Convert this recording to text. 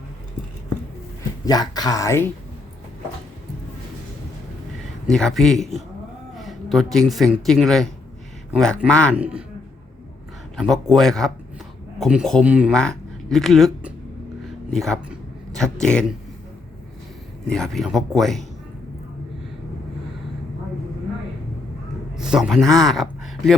อยากขาย นี่ครับพี่ ตัวจริงเสียงจริงเลย แหวกม่าน หลวงพ่อกลวยครับ คมๆมาลึกๆ นี่ครับ ชัดเจน นี่ครับพี่หลวงพ่อกลวย 2,500ครับเรียม